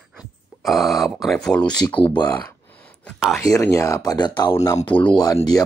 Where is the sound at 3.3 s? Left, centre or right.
Left.